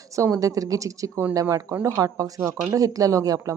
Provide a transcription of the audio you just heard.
So ಮುದ್ದೆ ತಿರುಗಿ ಚಿಕ್ಕ ಚಿಕ್ಕ ಉಂಡೆ ಮಾಡಿಕೊಂಡು ಹಾಟ್ ಬಾಕ್ಸಿಗೆ ಹಾಕ್ಕೊಂಡು ಹಿತ್ತಲಲ್ಲಿ ಹೋಗಿ ಹಪ್ಪಳ.